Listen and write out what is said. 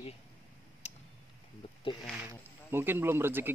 Betul. Mungkin belum rezeki.